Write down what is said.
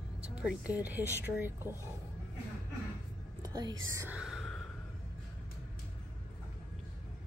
It's a pretty good historical place.